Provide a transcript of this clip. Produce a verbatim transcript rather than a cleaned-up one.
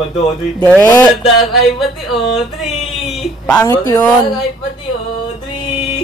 Audrey. Di. Maganda ang iPad ni Audrey. Pangit yun. Maganda ang iPad ni Audrey.